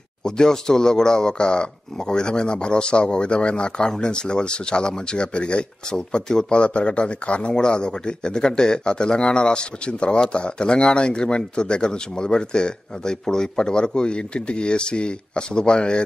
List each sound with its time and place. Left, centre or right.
0.2 s speech: centre